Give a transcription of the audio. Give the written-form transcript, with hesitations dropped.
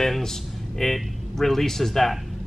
It releases that.